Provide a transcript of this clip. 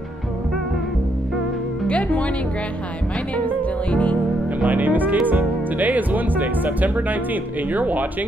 Good morning, Grant High. My name is Delaney. And my name is Casey. Today is Wednesday, September 19th, and you're watching